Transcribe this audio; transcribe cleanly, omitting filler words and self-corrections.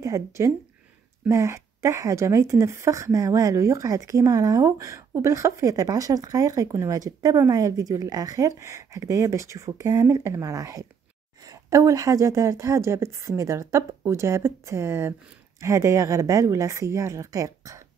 يتعجن ما حتى حاجة، ما يتنفخ ما والو، يقعد كيما راهو وبالخف يطيب 10 دقائق يكون واجد. تابعوا معايا الفيديو للاخير هكذايا باش تشوفوا كامل المراحل. أول حاجة دارتها جابت السميد الرطب وجابت هدايا غربال ولا سيار رقيق.